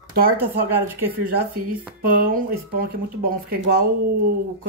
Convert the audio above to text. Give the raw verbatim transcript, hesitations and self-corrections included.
Torta salgada de kefir já fiz. Pão, esse pão aqui é muito bom, fica igual o